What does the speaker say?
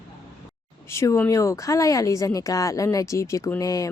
ရွှေဘိုမြို့ခလာရ42ကလက်နက်ကြီးပစ်ကူနဲ့